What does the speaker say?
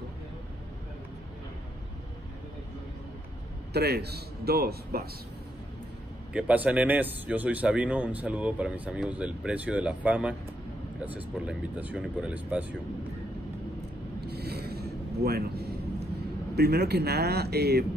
3, 2, vas. ¿Qué pasa, nenes? Yo soy Sabino, un saludo para mis amigos del Precio de la Fama. Gracias por la invitación y por el espacio. Bueno, primero que nada,